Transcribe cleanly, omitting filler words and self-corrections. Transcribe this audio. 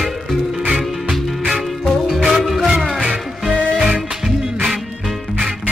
Oh, I've got to thank you.